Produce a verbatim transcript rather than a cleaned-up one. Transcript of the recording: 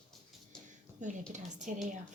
Böyle biraz tereyağı.